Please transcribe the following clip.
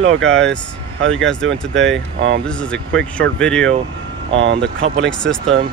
Hello guys, how you guys doing today? This is a quick short video on the CompuLink system.